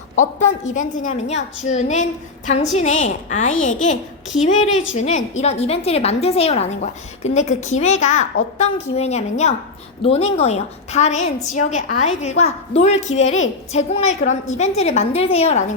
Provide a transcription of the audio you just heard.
어떤 이벤트냐면요. 주는 당신의 아이에게 기회를 주는 이런 이벤트를 만드세요라는 거야. 근데 그 기회가 어떤 기회냐면요. 노는 거예요. 다른 지역의 아이들과 놀 기회를 제공할 그런 이벤트를 만드세요라는.